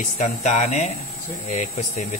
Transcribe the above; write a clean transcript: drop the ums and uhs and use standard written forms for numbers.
Istantanee, Sì. E queste invece.